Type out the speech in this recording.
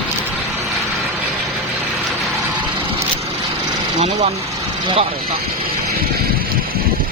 Nganu wan buka.